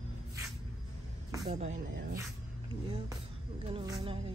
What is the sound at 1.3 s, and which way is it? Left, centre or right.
Music, centre.